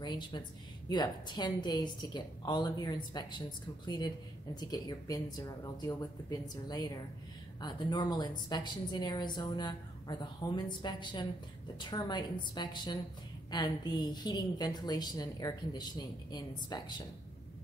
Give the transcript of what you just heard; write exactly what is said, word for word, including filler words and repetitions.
Arrangements. You have ten days to get all of your inspections completed and to get your B I N S R out. I'll deal with the B I N S R later. Uh, the normal inspections in Arizona are the home inspection, the termite inspection, and the heating, ventilation, and air conditioning inspection.